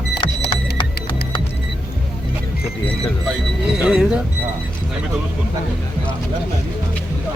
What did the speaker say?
కొద్దిగా వెనక.